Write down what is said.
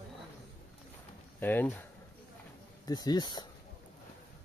And this is